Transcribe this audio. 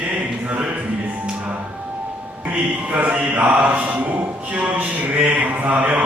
인사를 드리겠습니다. 우리 있기까지 낳아주시고 키워주신 은혜에 감사하며.